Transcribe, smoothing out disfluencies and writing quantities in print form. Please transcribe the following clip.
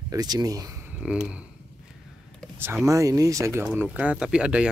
Dari sini. Sama ini Saga Honoka, tapi ada